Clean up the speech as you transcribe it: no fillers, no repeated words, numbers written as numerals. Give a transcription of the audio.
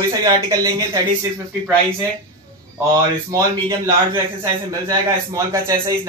कोई सा भी आर्टिकल लेंगे 3650 प्राइस है और small, medium, large exercise में मिल जाएगा। स्मॉल का चेस्ट साइज।